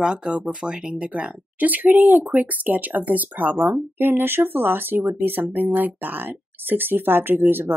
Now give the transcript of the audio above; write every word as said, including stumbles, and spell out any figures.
Rock go before hitting the ground? Just creating a quick sketch of this problem, your initial velocity would be something like that, sixty-five degrees above.